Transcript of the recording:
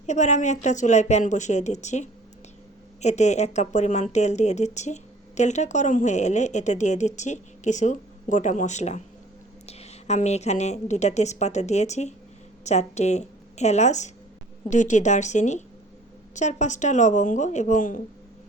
এবার আমি একটা চুলায় প্যান বসিয়ে দিচ্ছি। এতে 1 কাপ পরিমাণ তেল দিয়ে দিচ্ছি। তেলটা গরম হয়ে এলে এতে দিয়ে দিচ্ছি কিছু গোটা মশলা। আমি এখানে 2টা তেজপাতা দিয়েছি, 4টে এলাচ, 2টি দারচিনি, 4-5টা লবঙ্গ এবং